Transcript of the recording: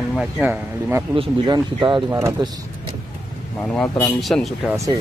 Nmax-nya 59.500.000, manual transmission, sudah AC.